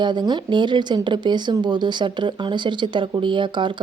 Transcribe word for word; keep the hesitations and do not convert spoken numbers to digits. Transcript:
நேரில் சென்று பேசும்போது சற்று அனுசரித்து தரக்கூடிய கார்.